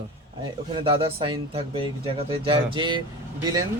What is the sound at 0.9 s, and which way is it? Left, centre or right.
Speech, right.